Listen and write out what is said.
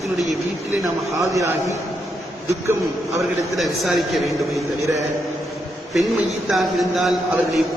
வீட்டிலே நாம் ஹாதிராகி துக்கம் அவர்களிடத்தில் விசாரிக்க வேண்டுமே தவிர, பெண் மையத்தாக இருந்தால் அவர்களை